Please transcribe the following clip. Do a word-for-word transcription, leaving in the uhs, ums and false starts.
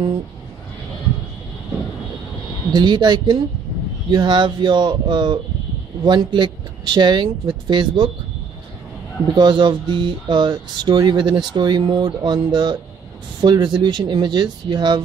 Delete icon, you have your, uh, one click sharing with Facebook. Because of the, uh, story within a story mode on the full resolution images, you have.